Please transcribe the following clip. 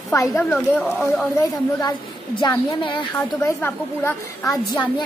5 का व्लॉग है। और गाइस हम लोग आज जामिया में हैं। हाँ तो गाइस मैं आपको पूरा आज जामिया।